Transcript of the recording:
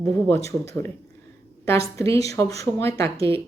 বহু বছর ধরে। তার স্ত্রী সবসময় তাকে